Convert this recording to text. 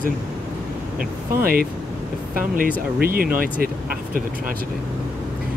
And 5. The families are reunited after the tragedy.